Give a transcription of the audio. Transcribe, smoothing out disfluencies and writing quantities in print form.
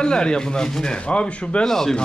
Derler ya buna. Ne? Abi şu bel altı.